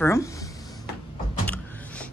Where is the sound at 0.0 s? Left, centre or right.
Centre.